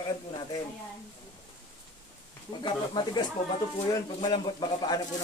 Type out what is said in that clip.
Po natin. Pagka matigas po, bato po yun. Pag malambot, baka paano po.